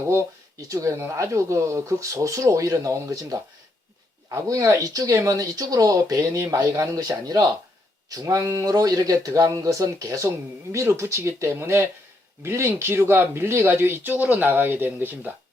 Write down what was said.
이쪽에는 아주 극소수로 오히려 나오는 것입니다. 아궁이가 이쪽에면 이쪽으로 배연이 많이 가는 것이 아니라 중앙으로 이렇게 들어간 것은 계속 밀어붙이기 때문에 밀린 기류가 밀려가지고 이쪽으로 나가게 되는 것입니다.